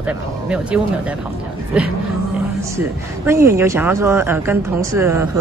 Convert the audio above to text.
在跑，没有，几乎没有在跑这样子。是，那议员有想要说，跟同事合。